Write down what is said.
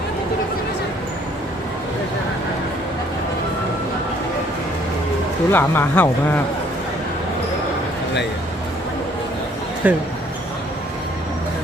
หรูหราหมาเห่ามาก อะไรอะ